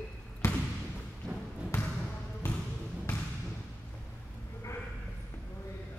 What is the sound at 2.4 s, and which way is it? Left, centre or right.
Basketball bounce, left.